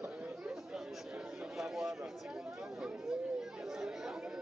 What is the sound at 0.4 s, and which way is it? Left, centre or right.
Chatter, centre.